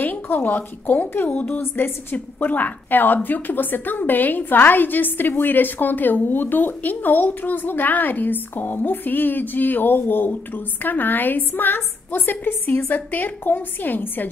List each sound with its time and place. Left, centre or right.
0.0 s a woman's voice: left
1.6 s a woman's voice: left